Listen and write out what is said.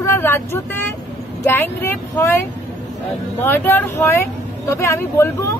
রাজ্যতে gang rape হয়, murder হয়, তবে আমি বলবো।